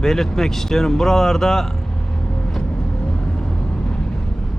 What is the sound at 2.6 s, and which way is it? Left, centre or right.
Vehicle, centre.